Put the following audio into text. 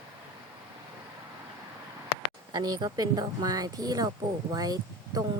อันนี้ก็เป็นดอกไม้ที่เราปลูกไว้ตรง